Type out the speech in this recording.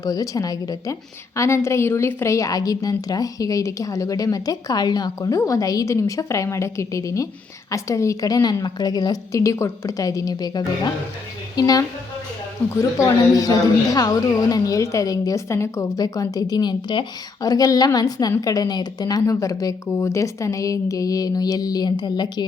ಚೆನ್ನಾಗಿರುತ್ತೆ. ಆನಂತರ ಈರುಳ್ಳಿ ಫ್ರೈ ಆಗಿದ ನಂತರ ಈಗ ಇದಕ್ಕೆ ಆಲೂಗಡ್ಡೆ ಮತ್ತು ಕಾಳನ್ನ ಹಾಕ್ಕೊಂಡು ಒಂದು 5 ನಿಮಿಷ ಫ್ರೈ ಮಾಡೋಕ್ಕೆ ಇಟ್ಟಿದ್ದೀನಿ. ಅಷ್ಟರಲ್ಲಿ ಈ ಕಡೆ ನನ್ನ ಮಕ್ಕಳಿಗೆಲ್ಲ ತಿಂಡಿ ಕೊಟ್ಬಿಡ್ತಾ ಇದ್ದೀನಿ ಬೇಗ ಬೇಗ. ಇನ್ನು ಗುರು ಪೌರ್ಣಮಿ ಇರೋದ್ರಿಂದ ಅವರು, ನಾನು ಹೇಳ್ತಾ ಇದ್ದೆ ಹಿಂಗೆ ದೇವಸ್ಥಾನಕ್ಕೆ ಹೋಗಬೇಕು ಅಂತ ಇದ್ದೀನಿ ಅಂದರೆ ಅವ್ರಿಗೆಲ್ಲ ಮನಸ್ಸು ನನ್ನ ಕಡೆಯೇ ಇರುತ್ತೆ. ನಾನು ಬರಬೇಕು, ದೇವಸ್ಥಾನ ಹೆಂಗೆ ಏನು ಎಲ್ಲಿ ಅಂತೆಲ್ಲ ಕೇಳಿ.